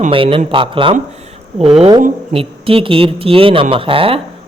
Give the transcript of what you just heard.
நம்ம என்னன்னு பார்க்கலாம். ஓம் நித்திய கீர்த்தியே நமக.